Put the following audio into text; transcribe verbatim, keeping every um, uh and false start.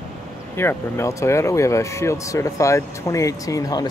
Here at Brimell Toyota, we have a Shield certified twenty eighteen Honda